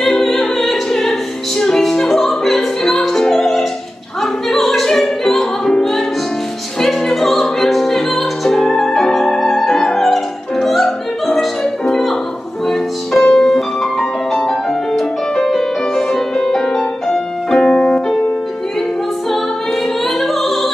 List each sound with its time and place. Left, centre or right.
0.2 s music: centre
1.6 s opera: centre
4.2 s music: centre
17.7 s piano: left
19.3 s music: centre